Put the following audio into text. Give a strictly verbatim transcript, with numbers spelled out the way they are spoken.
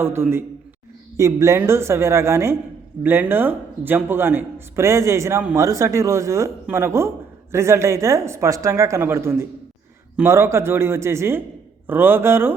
అవుతుంది. ఈ బ్లెండ్ సవేరా కానీ బ్లెండ్ జంప్ కానీ స్ప్రే చేసిన మరుసటి రోజు మనకు రిజల్ట్ అయితే స్పష్టంగా కనబడుతుంది. మరొక జోడి వచ్చేసి రోగరు.